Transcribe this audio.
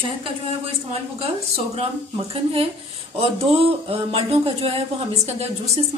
शहद का जो है वो इस्तेमाल होगा, 100 ग्राम मक्खन है और 2 माल्टों का जो है वो हम इसके अंदर जूस।